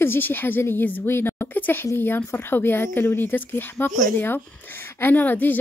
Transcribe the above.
كتجي شي حاجة اللي هي زوينة وكتحليه نفرحوا بها هكا الوليدات كيحماقوا عليها. أنا راه déjà.